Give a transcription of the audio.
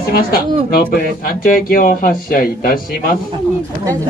しました。ロープウェイ山頂駅を発車いたします。